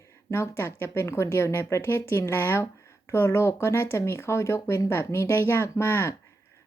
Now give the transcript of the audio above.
นอกจากจะเป็นคนเดียวในประเทศจีนแล้ว ทั่วโลกก็น่าจะมีข้อยกเว้นแบบนี้ได้ยากมาก